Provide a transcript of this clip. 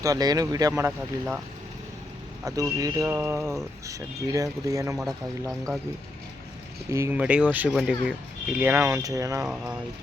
ಅಲ್ಲೇನು ವೀಡಿಯೋ ಮಾಡೋಕ್ಕಾಗಲಿಲ್ಲ. ಅದು ವೀಡಿಯೋ ಕೂಡ ಏನೂ ಮಾಡೋಕ್ಕಾಗಿಲ್ಲ. ಹಂಗಾಗಿ ಈಗ ಮೆಡಿಗೋಶಿ ಬಂದೀವಿ. ಇಲ್ಲಿ ಏನೋ ಒಂಚೂರು ಏನೋ.